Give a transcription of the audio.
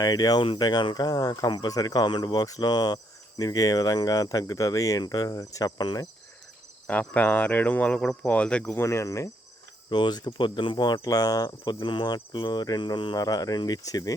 Idea ఉంటే కనుక compulsory comment బాక్స్లో దీనికి ఏ విధంగా తగ్గుతుంది ఏంటో చెప్పండి. ఆ పారేయడం వల్ల కూడా పాలు తగ్గిపోయినాయండి. రోజుకి పొద్దున మాటలు 2.5 2 ఇచ్చేది.